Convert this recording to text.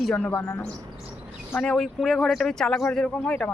জন্য বানানো, মানে ওই কুঁড়ে ঘরেরটা, ওই চালা ঘর যেরকম হয় এটা।